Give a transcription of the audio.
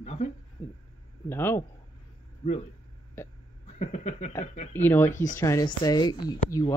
Nothing? No. Really? You know what he's trying to say? You